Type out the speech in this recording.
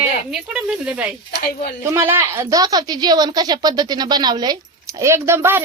मी कुठे म्हणले बाई? तुम्हाला दाखवते जेवण कशा पद्धतीने बनवलंय, एकदम भारी.